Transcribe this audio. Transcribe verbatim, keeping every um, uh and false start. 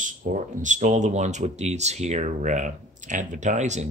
or install the ones with these here uh, advertising.